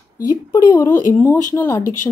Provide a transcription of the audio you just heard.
இப்படி ஒரு emotional addiction.